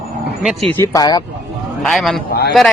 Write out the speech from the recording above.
เมตร 40 ปลายครับ ท้ายมัน แต่ใด